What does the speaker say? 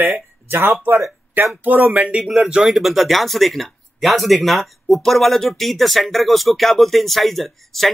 है जहां पर टेम्पोरोमैंडिबुलर जॉइंट बनता है। ध्यान से देखना, ध्यान से देखना, ऊपर वाला जो टीथ है सेंटर का उसको क्या बोलते हैं? इंसाइजर।